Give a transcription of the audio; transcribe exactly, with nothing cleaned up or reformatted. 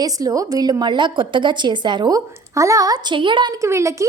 ప్లేస్లో వీళ్ళు మళ్ళా కొత్తగా చేశారు. అలా చేయడానికి వీళ్ళకి.